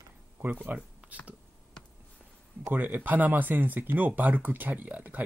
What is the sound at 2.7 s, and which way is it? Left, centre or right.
Speech, right.